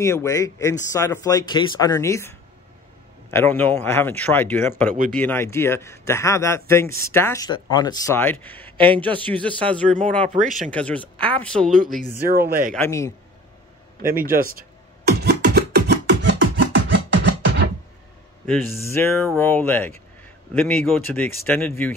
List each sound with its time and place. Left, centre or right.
0.0 s speech: centre
12.3 s a man's voice: right
12.7 s speech: centre
14.0 s a man's voice: right
15.0 s beatboxing: right
18.4 s speech: centre